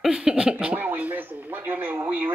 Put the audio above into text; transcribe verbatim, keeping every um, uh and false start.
The way we raise it. What do you mean we?